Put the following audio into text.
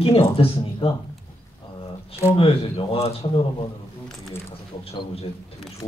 느낌이 어땠습니까? 아, 처음에 이제 영화 참여로만으로도 되게 가슴 벅차고 이제 되게 좋은.